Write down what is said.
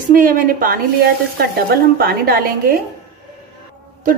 इसमें ये मैंने पानी लिया है तो इसका डबल हम पानी डालेंगे। तो